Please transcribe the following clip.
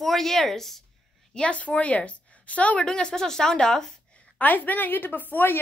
4 years. Yes, 4 years. So we're doing a special sound off. I've been on YouTube for 4 years.